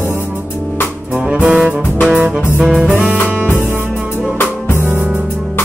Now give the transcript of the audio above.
(no speech)